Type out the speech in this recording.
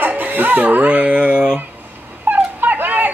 It's the real.